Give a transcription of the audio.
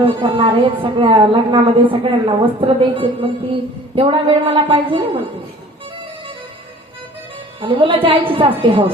करणार आहेत, सगळ्या लग्नामध्ये सगळ्यांना वस्त्र द्यायचे म्हणती, तेवढा वेळ मला पाहिजे ना म्हणते. आणि मुलाच्या आईचीच असते हौस.